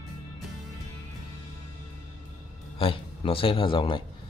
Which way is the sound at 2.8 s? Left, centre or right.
Centre.